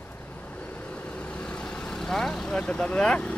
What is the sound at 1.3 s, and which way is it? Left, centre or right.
Vehicle, centre.